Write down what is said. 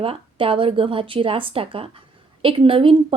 त्यावर गव्हाची रास टाका. एक नवीन.